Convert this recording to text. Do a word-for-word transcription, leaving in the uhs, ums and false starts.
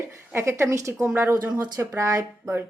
এক একটা মিষ্টি কুমড়ার ওজন হচ্ছে প্রায়।